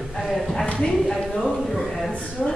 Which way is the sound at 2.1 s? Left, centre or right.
Left.